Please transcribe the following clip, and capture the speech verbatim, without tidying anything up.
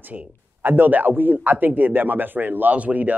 Team. I know that we, I think that, that my best friend loves what he does.